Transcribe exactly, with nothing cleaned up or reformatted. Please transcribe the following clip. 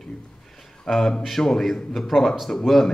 Uh, surely the products that were